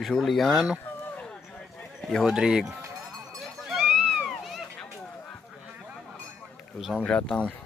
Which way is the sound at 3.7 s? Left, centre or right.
Centre.